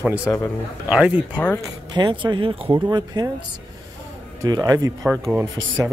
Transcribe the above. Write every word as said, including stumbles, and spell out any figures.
twenty-seven. Ivy Park pants right here, corduroy pants. Dude, Ivy Park going for seven.